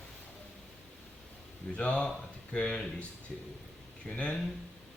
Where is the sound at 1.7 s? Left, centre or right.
Left.